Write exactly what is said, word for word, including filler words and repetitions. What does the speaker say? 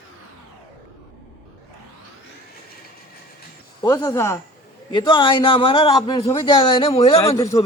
ও চাচা, এ তো আয়না আমার আর আপনার ছবি দেওয়া যায় না, মহিলা মানুষের ছবি।